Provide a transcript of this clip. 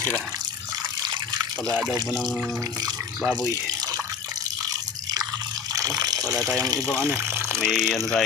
Sila. Pag-aadobo ng baboy. Wala tayong ibang ano. May ano tayo.